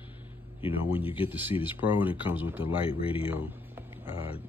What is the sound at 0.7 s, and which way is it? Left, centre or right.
Speech, centre.